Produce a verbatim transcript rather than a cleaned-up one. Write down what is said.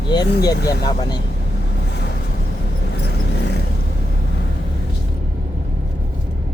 เย็นเย็นเย็นแล้วบัดนี้